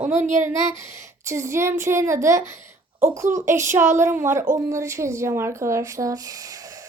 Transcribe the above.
Onun yerine çizeceğim şeyin adı okul eşyalarım var. Onları çizeceğim arkadaşlar.